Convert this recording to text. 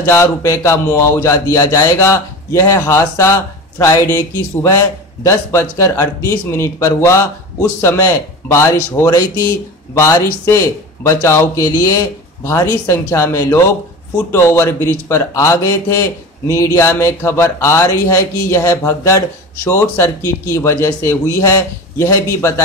हजार रुपये का मुआवजा दिया जाएगा। यह हादसा फ्राइडे की सुबह 10:38 पर हुआ। उस समय बारिश हो रही थी। बारिश से बचाव के लिए भारी संख्या में लोग foot over bridge पर आ गए थे। मीडिया में खबर आ रही है कि यह भगदड़ शॉर्ट सर्किट की वजह से हुई है। यह भी बताया।